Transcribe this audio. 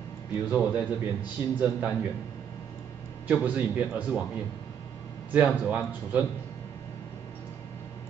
比如说我在这边新增单元，就不是影片，而是网页。这样子按储存。